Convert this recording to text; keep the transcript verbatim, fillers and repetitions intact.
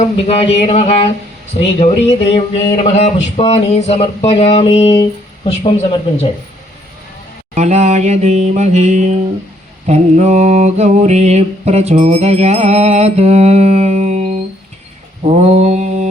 అంబికాయై నమః. శ్రీ గౌరీదేవ్యై నమః. పుష్పాన్ని సమర్పయామి. పుష్పం సమర్పించండి. బాలాయ ధీమహి తన్నో గౌరీ ప్రచోదయాత్. ఓం.